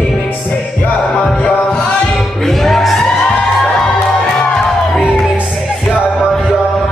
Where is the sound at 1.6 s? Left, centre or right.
Left.